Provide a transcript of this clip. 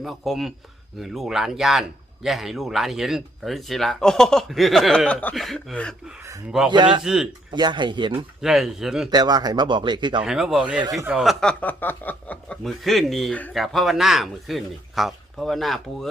มาคมลูกหลานย่านอย่าให้ลูกหลานเห็นไปสิละ โอ้ บอกคนนี้สิ อย่าให้เห็น อย่าให้เห็น แต่ว่าให้มาบอกเลขคือเก่า ให้มาบอกเลยคือเก่า มื้อคืนนี้กับภาวนามื้อคืนนี้ ครับ ภาวนาปู่